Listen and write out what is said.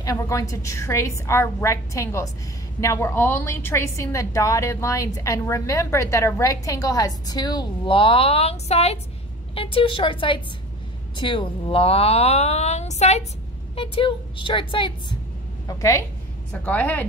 And we're going to trace our rectangles. Now we're only tracing the dotted lines, and remember that a rectangle has two long sides and two short sides. Two long sides and two short sides. Okay, so go ahead.